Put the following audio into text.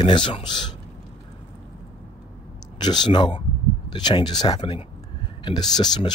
Just know the change is happening and the system is.